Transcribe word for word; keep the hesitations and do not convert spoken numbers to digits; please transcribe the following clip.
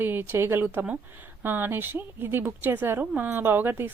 చేయగలుగుతాము అనేసి ఇది బుక్ చేశారు మా బావగారు.